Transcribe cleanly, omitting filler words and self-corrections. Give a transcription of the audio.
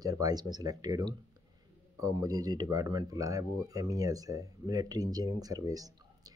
2022 में सेलेक्टेड हूँ और मुझे जो डिपार्टमेंट मिला है वो MES है, military engineering service.